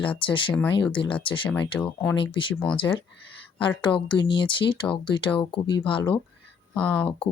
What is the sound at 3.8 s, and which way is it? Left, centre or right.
Speech, centre.